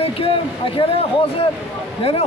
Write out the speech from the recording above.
Alaykum akalar, hozir yana.